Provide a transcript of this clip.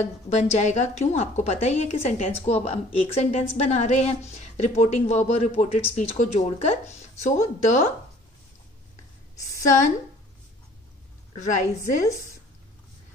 बन जाएगा। क्यों? आपको पता ही है कि सेंटेंस को अब हम एक सेंटेंस बना रहे हैं रिपोर्टिंग वर्ब और रिपोर्टेड स्पीच को जोड़कर। So the sun rises।